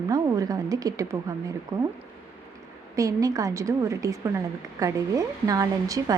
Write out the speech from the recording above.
ஊறுகாய் வந்து கெட்டு போகாமல் இருக்கும். இப்போ எண்ணெய் காஞ்சதும் 1 டீஸ்பூன் அளவுக்கு கடுகு, 4-5.